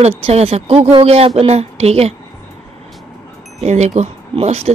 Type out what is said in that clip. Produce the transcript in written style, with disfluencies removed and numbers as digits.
अच्छा खासा कुक हो गया अपना, ठीक है। ये देखो मस्त।